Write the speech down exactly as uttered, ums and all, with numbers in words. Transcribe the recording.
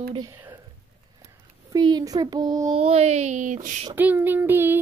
Free and Triple H. Ding ding ding.